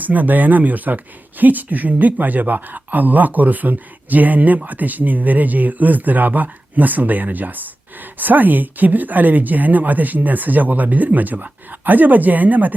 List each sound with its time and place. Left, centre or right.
0.0 s speech: right